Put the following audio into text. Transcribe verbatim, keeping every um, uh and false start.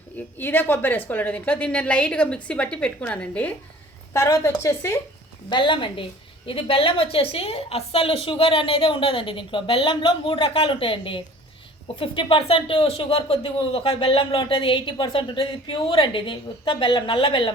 ఇదే కొబ్బరి వేసుకోవాలండి దీంట్లో. దీన్ని నేను లైట్గా మిక్సీ బట్టి పెట్టుకున్నానండి. తర్వాత వచ్చేసి బెల్లం అండి. ఇది బెల్లం వచ్చేసి అస్సలు షుగర్ అనేది ఉండదండి దీంట్లో. బెల్లంలో మూడు రకాలు ఉంటాయండి. Fifty percent sugar కొద్ది ఒక బెల్లంలో ఉంటుంది, ఎయిటీ పర్సెంట్ ఉంటుంది. ఇది ప్యూర్ అండి, ఇది ఉత్త బెల్లం, నల్ల బెల్లం.